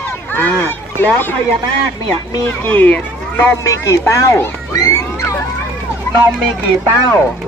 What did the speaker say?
แล้วพญานาคเนี่ยมีกี่นมมีกี่เต้า นมมีกี่เต้า?